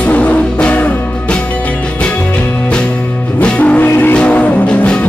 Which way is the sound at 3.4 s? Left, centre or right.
Left.